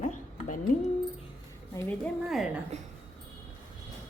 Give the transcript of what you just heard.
ಬನ್ನಿ, ನೈವೇದ್ಯ ಮಾಡೋಣ.